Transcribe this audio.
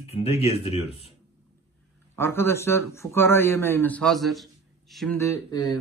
Üstünde gezdiriyoruz. Arkadaşlar, fukara yemeğimiz hazır. Şimdi